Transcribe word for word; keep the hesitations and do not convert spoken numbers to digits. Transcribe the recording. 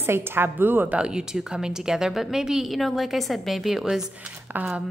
Say taboo about you two coming together, but maybe, you know, like I said, maybe it was, um,